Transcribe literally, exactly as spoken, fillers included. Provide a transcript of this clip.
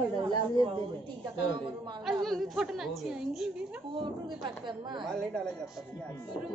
अरे mummy photo ना अच्छी आएंगी मेरा। फोटो के चक्कर में। रुमाल नहीं डाला जाता भैया।